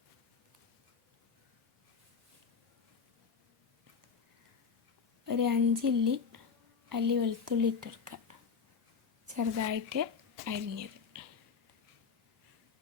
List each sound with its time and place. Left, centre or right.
5.2 s a woman's voice: right
9.3 s a woman's voice: right